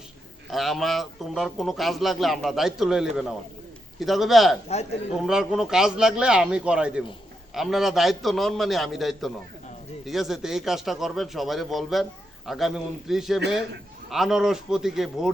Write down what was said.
আমরা তোমরা কোনো কাজ লাগলে আমরা দায়িত্ব লয়ে নেবেন। আমার কিতা করবেন, তোমরা কোনো কাজ লাগলে আমি করাই দেবো। আপনারা দায়িত্ব নন মানে আমি দায়িত্ব নন, ঠিক আছে? তো এই কাজটা করবেন, সবাই বলবেন আগামী 29শে মে আনারস প্রতীকে ভোট।